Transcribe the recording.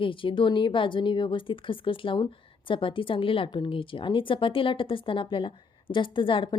घ्यायची. दोन्ही बाजूनी व्यवस्थित खसखस लावून चपाती चांगली लाटून घ्यायची. आणि चपाती लाटत असताना आपल्याला जास्त जाड पण